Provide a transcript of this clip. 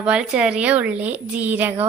അതുപോലെ ചെറിയ ഉള്ളി, ജീരകവും.